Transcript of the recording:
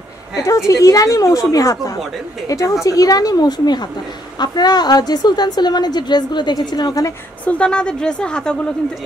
এটা হচ্ছে ইরানি মৌসুমি হাতা। এটা হচ্ছে ইরানি মৌসুমি হাতা। আপনারা যে সুলতান সুলেমানের যে ড্রেসগুলো দেখেছিলেন ওখানে সুলতানাদের ড্রেসের হাতাগুলো কিন্তু